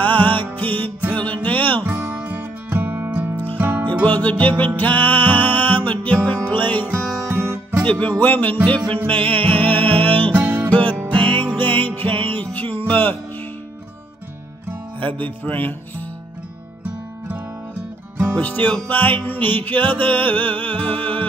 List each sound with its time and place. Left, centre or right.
0.0 s music: left
1.9 s music: right
4.0 s music: left
7.2 s music: right
7.8 s speech: centre
8.2 s music: left
10.3 s music: right
10.7 s music: left
15.0 s music: left
18.3 s music: left